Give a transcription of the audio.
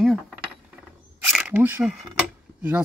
Puxa, já.